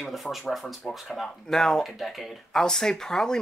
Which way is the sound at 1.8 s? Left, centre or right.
Centre.